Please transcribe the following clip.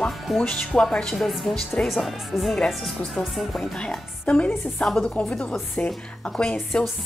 Acústico a partir das 23 horas. Os ingressos custam R$ 50. Também nesse sábado convido você a conhecer o